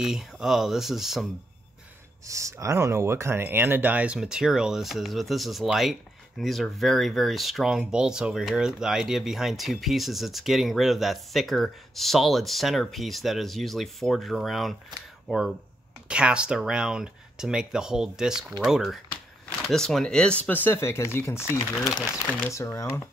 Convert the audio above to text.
Oh, this is some, I don't know what kind of anodized material this is, but this is light. And these are very, very strong bolts over here. The idea behind two pieces, it's getting rid of that thicker, solid centerpiece that is usually forged around or cast around to make the whole disc rotor. This one is specific, as you can see here. If I spin this around.